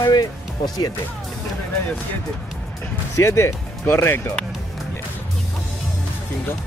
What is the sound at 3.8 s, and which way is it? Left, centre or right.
Speech, left.